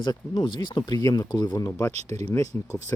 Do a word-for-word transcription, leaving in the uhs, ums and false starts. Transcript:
Ну, звісно, приємно, коли воно, бачите, рівнесенько все.